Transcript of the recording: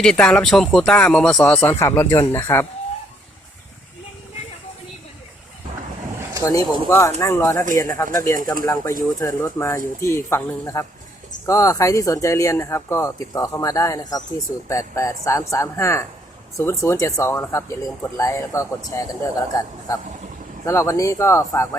ติดตามรับชมครูต้ามมสสอนขับรถยนต์นะครับ ตอนนี้ผมก็นั่งรอนักเรียนนะครับ นักเรียนกำลังไปยูเทิร์นรถมาอยู่ที่ฝั่งหนึ่งนะครับ ก็ใครที่สนใจเรียนนะครับ ก็ติดต่อเข้ามาได้นะครับที่ 0883350072 นะครับ อย่าลืมกดไลค์แล้วก็กดแชร์กันด้วยกันแล้วกันนะครับ สำหรับวันนี้ก็ฝากไว้